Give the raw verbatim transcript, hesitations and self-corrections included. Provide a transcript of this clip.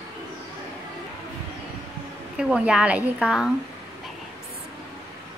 Cái quần dài là gì con? Pants.